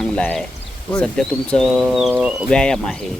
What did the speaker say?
चांगला आहे. सध्या तुमचं व्यायाम आहे.